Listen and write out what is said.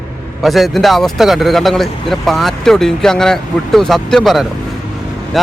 പക്ഷേ ഇതിന്റെ അവസ്ഥ കണ്ടിട്ട് കണ്ടങ്ങൾ ഇതിനെ പാറ്റോടി എനിക്ക് അങ്ങനെ വിട്ടു. സത്യം പറയാലോ.